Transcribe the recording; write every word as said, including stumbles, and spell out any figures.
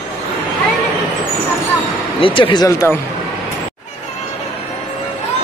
नीचे फिसलता हूँ।